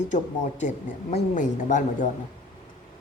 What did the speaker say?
ที่จบม.7 เนี่ยไม่มีนะบ้านหมอยอดนะ